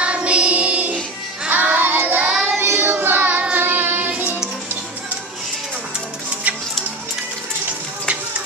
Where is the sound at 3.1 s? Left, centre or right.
Right.